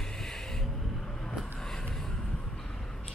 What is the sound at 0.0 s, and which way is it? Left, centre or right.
Vehicle, centre.